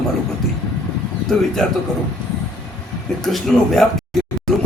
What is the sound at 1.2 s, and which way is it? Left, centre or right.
Speech, centre.